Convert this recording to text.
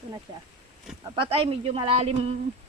Ito na siya. Dapat ay medyo malalim.